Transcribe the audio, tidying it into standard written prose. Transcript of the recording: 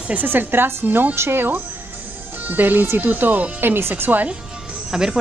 Ese es el trasnocheo del Instituto Hemisexual. A ver por